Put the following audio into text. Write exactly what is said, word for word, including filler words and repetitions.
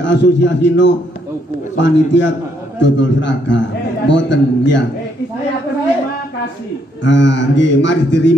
Asosiasi no panitia dodol seragam. Mboten ya. Saya terima kasih. Ah, nggih, mari diterima.